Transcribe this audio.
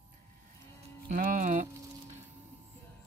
No.